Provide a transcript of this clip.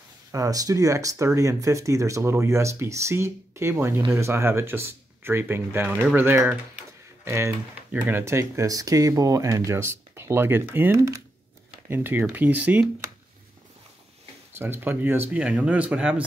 Studio X30 and 50, there's a little USB-C cable, and you'll notice I have it just draping down over there. And you're gonna take this cable and just plug it in into your PC. So I just plug the USB, and you'll notice what happens.